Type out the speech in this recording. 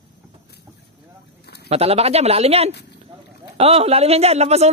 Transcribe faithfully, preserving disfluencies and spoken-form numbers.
Matalaba ka dyan, malalim yan. Oh, malalim yan dyan, lampas.